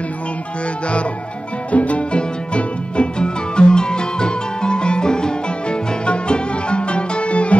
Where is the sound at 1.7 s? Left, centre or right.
Left.